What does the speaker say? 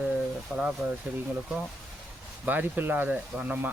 பலா செடிங்களுக்கும் பாதிப்பில்லாத வண்ணமாக.